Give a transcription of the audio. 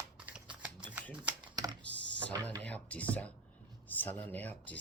Bütün sana ne yaptıysa, sana ne yaptıysa.